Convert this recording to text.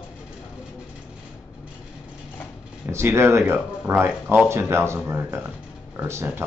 And see, there they go, right? All 10,000 of them are done, or sent